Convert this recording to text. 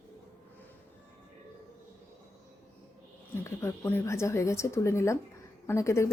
এবার পনির ভাজা হয়ে গেছে, তুলে নিলাম। অনেকে দেখবে।